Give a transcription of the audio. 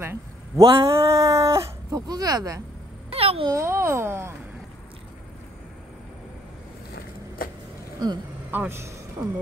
와! 더 크게 해야 돼. 하냐고. 응. 아씨. 뭐.